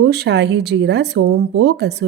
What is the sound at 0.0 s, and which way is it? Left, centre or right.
A woman's voice, right.